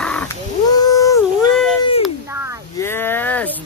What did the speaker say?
Woo-wee! Yes!